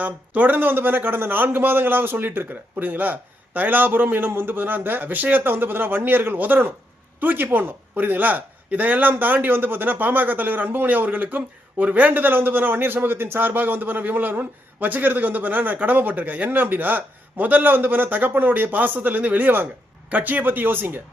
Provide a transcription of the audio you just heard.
தொடர்ந்து வந்து பார்த்தீங்கன்னா கடந்த 4 மாதங்களாக சொல்லிட்டு இருக்கிறேன். புரியுதுங்களா? தைலாபுரம் எனும் வந்து பார்த்தீங்கன்னா அந்த விஷயத்தை வந்து பார்த்தீங்கன்னா வன்னியர்கள் உதறணும், தூக்கி போடணும். புரியுதுங்களா? இதையெல்லாம் தாண்டி வந்து பார்த்தீங்கன்னா பாமக தலைவர் அன்புமணி அவர்களுக்கும் ஒரு வேண்டுதலை வந்து பார்த்தீங்கன்னா வன்னியர் சமூகத்தின் சார்பாக வந்து பார்த்தீங்கன்னா விமலருண் வச்சுக்கிறதுக்கு வந்து பார்த்தீங்கன்னா நான் கடமைப்பட்டிருக்கேன். என்ன அப்படின்னா, முதல்ல வந்து பார்த்தீங்கன்னா தகப்பனுடைய பாசத்திலிருந்து வெளியே வாங்க, கட்சியை பத்தி யோசிங்க.